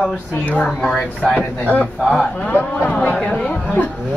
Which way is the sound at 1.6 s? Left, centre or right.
Left.